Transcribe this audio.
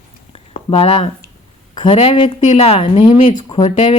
बाळा, खऱ्या व्यक्तीला नेहमीच खोट्या.